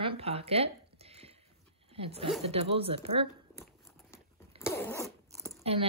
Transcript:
Front pocket. It's got the double zipper. And